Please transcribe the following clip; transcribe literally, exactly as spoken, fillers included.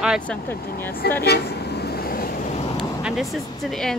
Arts and Continuous Studies. And this is to the end.